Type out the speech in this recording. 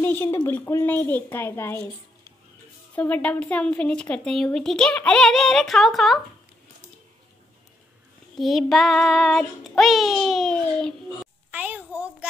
तो बिल्कुल नहीं देखा है गाइस। सो फटाफट से हम फिनिश करते हैं ये भी, ठीक है। अरे अरे अरे खाओ खाओ ये बात। ओए। I hope.